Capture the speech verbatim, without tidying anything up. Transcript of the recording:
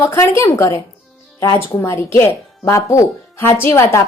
વખાણ કેમ કરે? રાજકુમારી કે, બાપુ, સાચી વાત.